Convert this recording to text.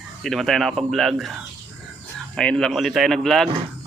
Hindi naman tayo nakapag-vlog. Ngayon lang ulit tayo nag-vlog.